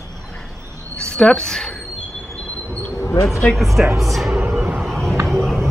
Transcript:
Steps. Let's take the steps.